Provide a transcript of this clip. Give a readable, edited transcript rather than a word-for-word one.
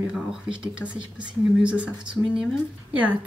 Mir war auch wichtig, dass ich ein bisschen Gemüsesaft zu mir nehme. Ja,